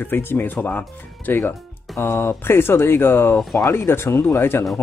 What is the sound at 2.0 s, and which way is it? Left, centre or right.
Speech, left.